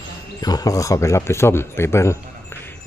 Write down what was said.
เอาเขาก็เข้าไปรับไปส้มไปเบิ่ง